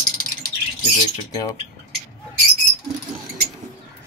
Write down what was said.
ये देख सकते हैं आप।